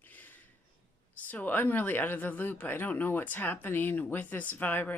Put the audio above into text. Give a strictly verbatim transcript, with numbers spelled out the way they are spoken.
So I'm really out of the loop. I don't know what's happening with this virus.